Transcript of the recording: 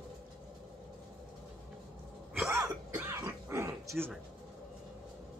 Excuse me.